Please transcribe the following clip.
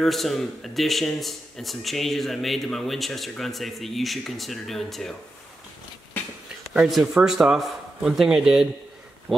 Here are some additions and some changes I made to my Winchester gun safe that you should consider doing too. Alright, so first off, one thing I did